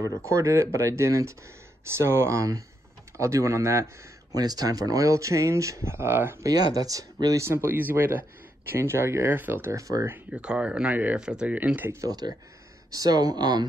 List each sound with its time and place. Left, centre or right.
0.2 s speech: right
4.4 s speech: right
6.4 s speech: right
7.3 s speech: right
9.8 s speech: right
10.3 s speech: centre
11.9 s speech: right